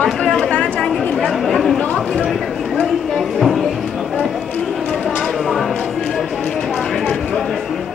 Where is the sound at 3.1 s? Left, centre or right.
Centre.